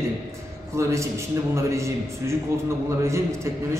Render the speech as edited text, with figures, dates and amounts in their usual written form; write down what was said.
Kullanabileceğim, içinde bulunabileceğim, sürücü koltuğunda bulunabileceğim bir teknoloji.